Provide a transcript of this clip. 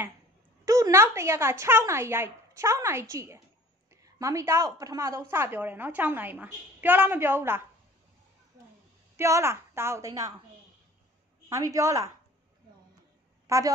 သူနောက်တရက်က6နာရီရိုက်6နာရီကြည့်တယ်။မမီတောက်ပထမဆုံးစပြောတယ်နော်6နာရီမှာပြောလားမပြောဘူးလားပြောလားတားကိုတိန်းတော့မမီပြောလားဘာပြော။